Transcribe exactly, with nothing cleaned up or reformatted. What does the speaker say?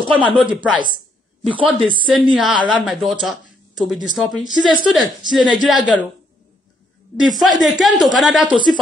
Come and know the price. Because they sending her around my daughter to be disturbing. She's a student. She's a Nigerian girl. The they came to Canada to see.